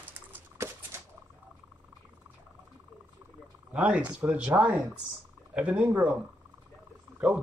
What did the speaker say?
Nice for the Giants. Evan Engram. Go